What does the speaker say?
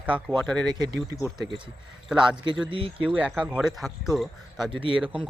একা কোয়ার্টারে রেখে ডিউটি করতে গেছি। তাহলে আজকে যদি কেউ একা ঘরে থাকতো, তার যদি এরকম।